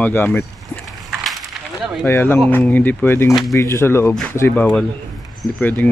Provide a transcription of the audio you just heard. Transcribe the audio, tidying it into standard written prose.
Gamit. Kaya lang hindi pwedeng mag-video sa loob kasi bawal. Hindi pwedeng.